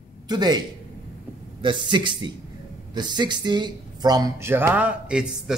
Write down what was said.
Today, the 60. The 60 from Gerard, it's the